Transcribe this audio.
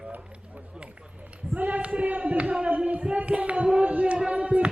Свалявська районна державна адміністрація нагороджує грамотою.